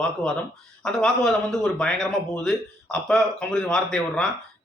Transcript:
வாக்குவாதம். அந்த வாக்குவாதம் வந்து ஒரு பயங்கரமாக போகுது. அப்போ கமருதீன் வார்த்தையை விடுறான்.